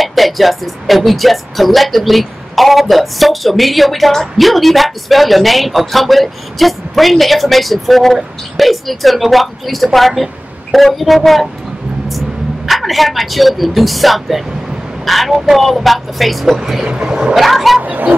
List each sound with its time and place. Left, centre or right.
0.0 s speech: centre
12.6 s speech: centre
17.4 s speech: centre
17.8 s speech: right